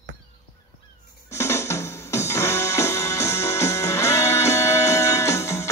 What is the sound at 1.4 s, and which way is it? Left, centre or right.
Music, left.